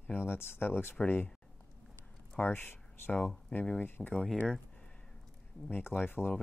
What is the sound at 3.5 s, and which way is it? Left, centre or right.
Speech, left.